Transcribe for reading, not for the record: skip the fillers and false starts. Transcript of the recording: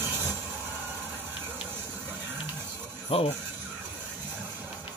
Uh-oh.